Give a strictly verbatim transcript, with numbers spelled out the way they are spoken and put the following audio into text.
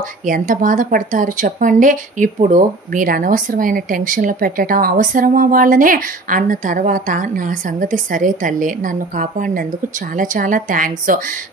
ఎంత బాధపడతారు చెప్పండి. ఇప్పుడు మీరు అనవసరమైన టెన్షన్లు పెట్టడం అవసరమా వాళ్ళనే అన్న తర్వాత, నా సంగతి సరే తల్లి, నన్ను కాపాడినందుకు చాలా చాలా thanks.